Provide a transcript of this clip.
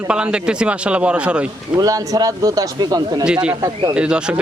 পালান দেখতেছি মাশাআল্লাহ বড় সড়ই। উলান ছাড়া দুধ আসবে কন্ত না। জি জি, এই দর্শক।